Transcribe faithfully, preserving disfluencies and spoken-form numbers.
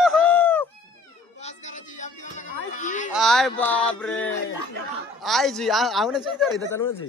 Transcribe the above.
आय बाप रे, आय जी, आउना चाहिए इधर, चलो ना।